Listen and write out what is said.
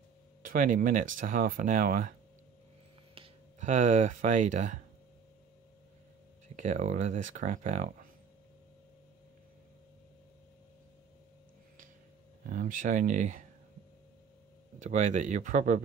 20 minutes to half an hour per fader to get all of this crap out. I'm showing you the way that you'll probably